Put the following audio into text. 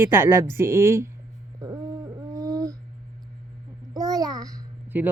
Tita Love si E. Lola. Si.